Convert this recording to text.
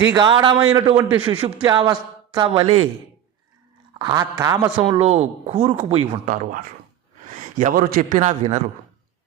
గాఢమైనటువంటి సుషుప్త్యావస్థ వలె ఆ తామసంలో కూరుకుపోయి ఉంటారు వారు. ఎవరు చెప్పినా వినరు.